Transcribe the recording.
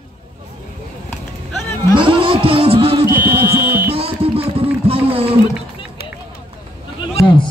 बढ़िया कैच बोली की तरफ से, बहुत ही बेहतरीन थाई होल्ड।